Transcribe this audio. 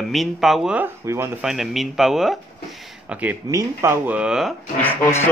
Mean power, we want to find the mean power. Okay, mean power is also